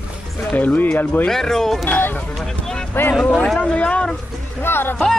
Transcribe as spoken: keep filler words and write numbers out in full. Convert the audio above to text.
Eh, Luis, ¿algo ahí? Perro. Perro. Entrando ya ahora.